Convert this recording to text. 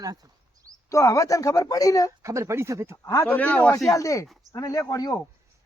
તો હવે તને ખબર પડી ને? ખબર પડી છે તો. લે હા, તો તેને હોશિયાર દે અને લે કોળિયો.